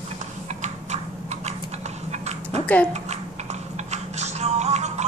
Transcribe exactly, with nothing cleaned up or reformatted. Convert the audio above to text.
Okay.